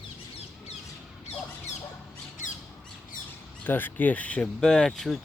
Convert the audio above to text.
Пташки щебечуть.